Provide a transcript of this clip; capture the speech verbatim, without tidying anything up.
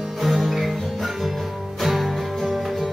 (no speech)